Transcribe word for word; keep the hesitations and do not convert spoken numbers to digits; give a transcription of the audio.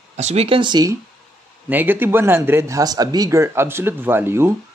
As we can see, negative one hundred has a bigger absolute value.